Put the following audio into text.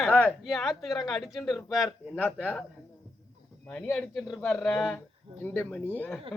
என் ஆத்துக்கிறாங்க அடிச்சுட்டு இருப்பார். என்னத்த? மணி அடிச்சுட்டு இருப்பாரு. இந்த மணி.